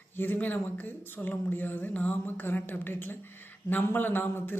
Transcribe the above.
எதுவுமே நமக்கு சொல்ல முடியாது. நாம் கரண்ட் அப்டேட்டில் நம்மளை நாம்.